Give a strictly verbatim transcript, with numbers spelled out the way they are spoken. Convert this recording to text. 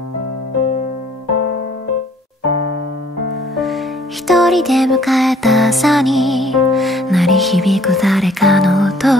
一人で迎えた朝に鳴り響く誰かの音。